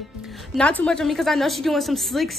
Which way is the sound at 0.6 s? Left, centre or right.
Centre.